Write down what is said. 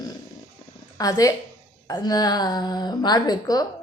ಅದೇ ಅದನ್ನ ಮಾಡಬೇಕು.